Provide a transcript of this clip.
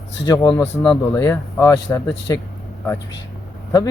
Sıcak olmasından dolayı ağaçlarda çiçek açmış. Tabii.